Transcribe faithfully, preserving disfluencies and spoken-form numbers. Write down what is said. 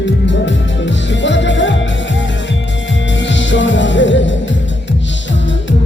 말 것을. 사랑해.